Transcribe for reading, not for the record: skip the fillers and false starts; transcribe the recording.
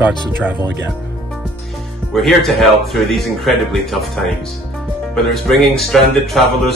Starts to travel again. We're here to help through these incredibly tough times. Whether it's bringing stranded travellers